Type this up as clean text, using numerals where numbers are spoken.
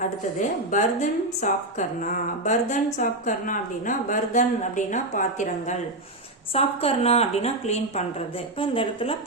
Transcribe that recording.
அடுத்தது பர்தன் சாப் கர்னா. பர்தன் சாப் கர்னா அப்படின்னா, பர்தன் அப்படின்னா பாத்திரங்கள், சாப் கர்னா அப்படின்னா க்ளீன் பண்ணுறது. இப்போ இந்த இடத்துல